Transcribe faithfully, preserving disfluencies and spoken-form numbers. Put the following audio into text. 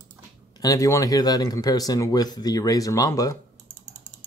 And if you want to hear that in comparison with the Razer Mamba,